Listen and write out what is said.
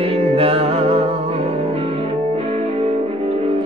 Now.